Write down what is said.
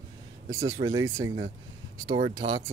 It's just releasing the stored toxins.